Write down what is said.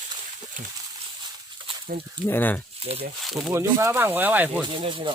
เนี่ยนะ เดี๋ยว ผมอยู่กระมังไว้ไว้พุ่น พี่น้อง